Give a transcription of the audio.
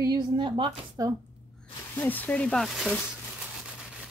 Using that box though. Nice sturdy boxes.